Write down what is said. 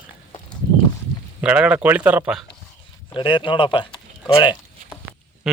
ಗಡಗಡ ಕೋಳಿ ತರಪ್ಪ. ರೆಡಿ ಆಯ್ತು ನೋಡಪ್ಪ ಕೋಳಿ.